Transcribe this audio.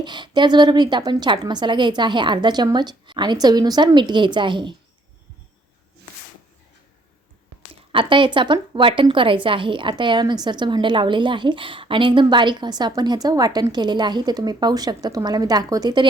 त्याचबरोबर इथं आपण चाट मसाला घ्यायचा आहे अर्धा चम्मच आणि चवीनुसार मीठ घ्यायचं आहे. आता याचं आपण वाटण करायचं आहे. आता याला मिक्सरचं भांडं लावलेलं आहे आणि एकदम बारीक असं आपण ह्याचं वाटण केलेलं आहे, ते तुम्ही पाहू शकता. तुम्हाला मी दाखवते. तरी.